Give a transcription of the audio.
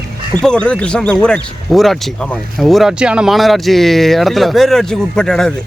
குப்பை கொட்டுறது கிருஷ்ணபுரம் ஊராட்சி. ஊராட்சி. ஆமாங்க. ஊராட்சி. ஆனால் மாநகராட்சி இடத்துல பேரூராட்சிக்கு உட்பட்ட இடம் இது.